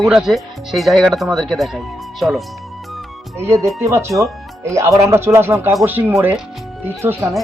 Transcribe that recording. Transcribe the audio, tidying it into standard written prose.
পুকুর আছে, সেই জায়গাটা তোমাদেরকে দেখাই, চলো। এই যে দেখতে পাচ্ছ, এই আবার আমরা চলে আসলাম কাকর সিং মোড়ে তীর্থস্থানে।